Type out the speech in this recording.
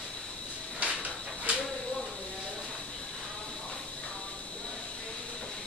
So where are they going when they?